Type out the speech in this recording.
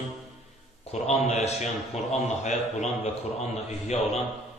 Kur'an'la yaşayan, Kur'an'la hayat bulan ve Kur'an'la ihya olan.